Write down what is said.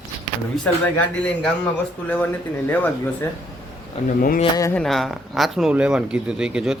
અને વિશાલભાઈ ગાડી લઈને ગામમાં વસ્તુ લેવાની હતી ને લેવા ગયો છે. અને મમ્મી અહીંયા છે ને આ આથણું લેવાનું કીધું હતું, એ કે જો.